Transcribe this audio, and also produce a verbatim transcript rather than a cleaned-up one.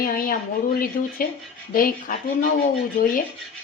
અહીંયા મોડું લીધું છે. દહીં ખાટું ન હોવું જોઈએ.